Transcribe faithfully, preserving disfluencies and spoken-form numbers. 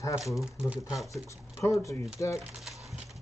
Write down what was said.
Tapu, look at top six cards of your deck.